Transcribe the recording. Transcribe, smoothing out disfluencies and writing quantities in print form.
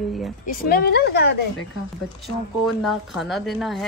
इसमें भी ना लगा दे। देखा, बच्चों को ना खाना देना है।